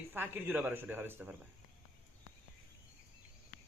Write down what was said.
ফাঁকির জোড়া 1200 টাকা বেচতে পারবা।